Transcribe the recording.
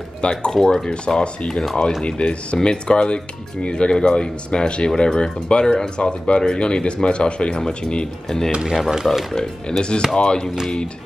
Like core of your sauce, so you're gonna always need this. Some minced garlic, you can use regular garlic, you can smash it, whatever. Some butter, unsalted butter. You don't need this much, I'll show you how much you need. And then we have our garlic bread. And this is all you need.